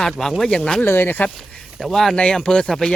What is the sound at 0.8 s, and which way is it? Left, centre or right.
Speech, left.